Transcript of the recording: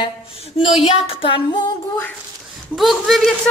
No jak pan mógł? Bóg by wie, co.